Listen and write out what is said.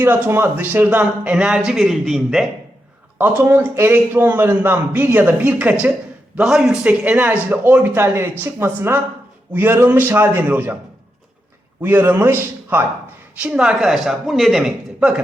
Atoma dışarıdan enerji verildiğinde atomun elektronlarından bir ya da birkaçı daha yüksek enerjili orbitallere çıkmasına uyarılmış hal denir hocam. Uyarılmış hal. Şimdi arkadaşlar bu ne demektir? Bakın.